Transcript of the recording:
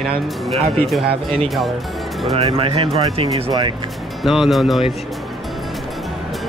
I'm happy to have any color. But my handwriting is like... No. It's.